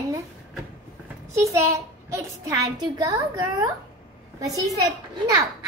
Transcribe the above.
She said, "It's time to go, girl." But she said, "No,